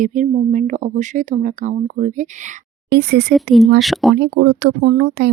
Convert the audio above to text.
বেবির মুভমেন্ট অবশ্যই তোমরা কাউন্ট করবে। এই শেষের 3 মাস অনেক গুরুত্বপূর্ণ, তাই।